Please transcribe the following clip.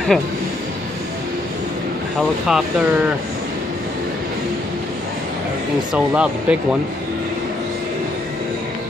Helicopter. Everything's sold out, the big one.